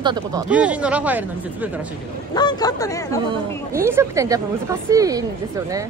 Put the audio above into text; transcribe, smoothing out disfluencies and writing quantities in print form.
たってことは。友人のラファエルの店潰れたらしいけど。なんかあったね。飲食店ってやっぱ難しいんですよね。